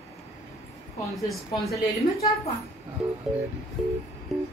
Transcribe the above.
कौन से ले ली मैं 4-5? हाँ, ले ली।